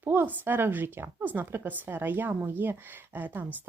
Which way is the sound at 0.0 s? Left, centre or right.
Right.